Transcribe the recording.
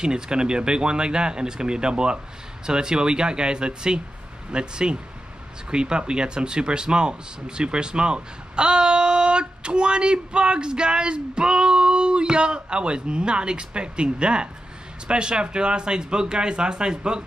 It's going to be a big one like that, and it's going to be a double up. So let's see what we got, guys. Let's see. Let's see. Let's creep up. We got some super smalls. Some super small. Oh, 20 bucks, guys. Booyah. I was not expecting that. Especially after last night's book, guys. Last night's book.